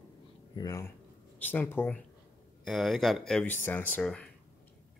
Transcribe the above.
You know, simple. It got every sensor.